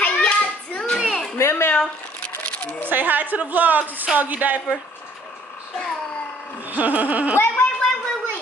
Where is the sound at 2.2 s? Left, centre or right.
Left.